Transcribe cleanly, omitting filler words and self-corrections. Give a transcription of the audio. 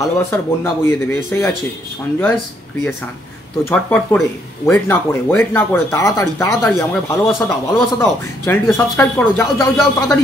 ভালোবাসার বন্যা বইয়ে দেবে। এসে গেছে সঞ্জয় ক্রিয়েশন। তো ঝটপট করে ওয়েট না করে তাড়াতাড়ি তাড়াতাড়ি আমাকে ভালোবাসা দাও, ভালোবাসা দাও, চ্যানেলটিকে সাবস্ক্রাইব করো, যাও যাও যাও তাড়াতাড়ি।